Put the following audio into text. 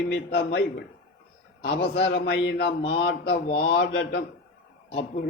పరిమితమై అవసరమైన మాట వాడటం.